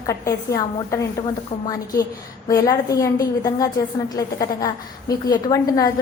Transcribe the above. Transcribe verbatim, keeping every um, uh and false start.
కట్టేసి ఆ మూటను ఇంటి ముందు గుమ్మానికి వేలాడదీయండి. ఈ విధంగా చేసినట్లయితే కనుక మీకు ఎటువంటి.